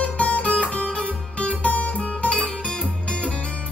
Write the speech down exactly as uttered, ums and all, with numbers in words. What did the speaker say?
(no speech)